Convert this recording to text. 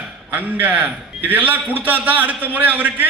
அங்க இதெல்லாம் கொடுத்தா தான் அடுத்த முறை அவருக்கு.